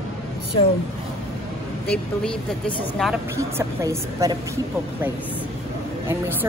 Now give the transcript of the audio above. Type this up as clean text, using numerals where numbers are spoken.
So they believe that this is not a pizza place, but a people place. And we